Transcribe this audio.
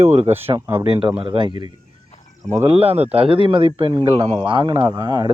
ஒரு கஷ்டம் அப்படின்ற மாதிரி தான் இருக்குது. முதல்ல அந்த தகுதி மதிப்பெண்கள் நம்ம வாங்கினா தான்.